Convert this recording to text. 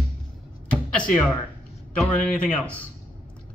SCR. Don't run anything else.